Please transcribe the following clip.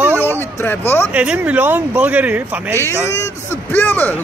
Милион ми трябва. 1 милион българи в Америка. И да се биеме.